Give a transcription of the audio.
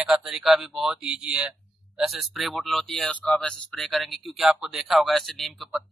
का तरीका भी बहुत ईजी है। ऐसे स्प्रे बोतल होती है, उसको आप ऐसे स्प्रे करेंगे, क्योंकि आपको देखा होगा ऐसे नीम के पत्ते।